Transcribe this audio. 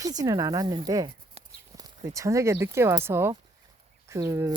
피지는 않았는데 그 저녁에 늦게 와서 그